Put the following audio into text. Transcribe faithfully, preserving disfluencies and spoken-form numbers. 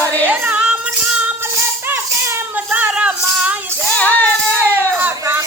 રે. રામ નામ લેતા કેમ શરમાય છે રે? આશા.